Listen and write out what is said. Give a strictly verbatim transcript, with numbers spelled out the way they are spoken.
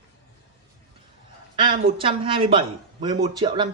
A một trăm hai mươi bảy mười một triệu năm.